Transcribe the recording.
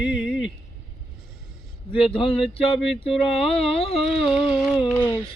যে ধন চাবি তোরা।